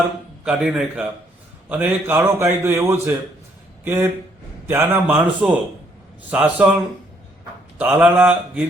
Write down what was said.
કાઢી નાખ્યા. અને એ કાળો કાયદો એવો છે કે ત્યાંના માણસો સાસણ, તાલાળા, ગીર.